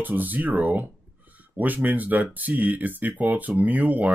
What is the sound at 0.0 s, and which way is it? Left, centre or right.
Speech, right.